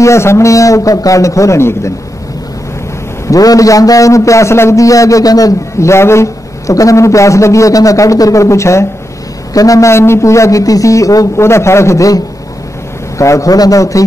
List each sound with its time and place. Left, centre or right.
0.0 s speech: left
1.6 s a man's voice: left
3.3 s a man's voice: left
5.8 s a man's voice: left
6.7 s speech: left
9.5 s speech: left
11.3 s a man's voice: left
13.2 s a man's voice: left